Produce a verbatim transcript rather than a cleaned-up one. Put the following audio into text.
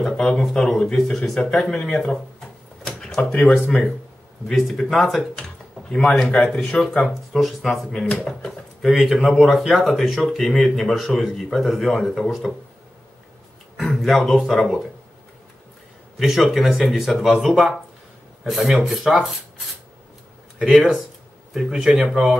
Под одну вторую двести шестьдесят пять миллиметров, под три восьмых двести пятнадцать и маленькая трещотка сто шестнадцать миллиметров. Как видите, в наборах Ята трещотки имеют небольшой изгиб. Это сделано для того, чтобы для удобства работы. Трещотки на семьдесят два зуба. Это мелкий шаг, реверс, переключение вправо.